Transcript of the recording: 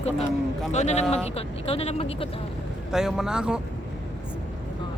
Ng Ikaw na lang mag-ikot. Ikaw na lang mag-ikot, oh. Tayo muna ako.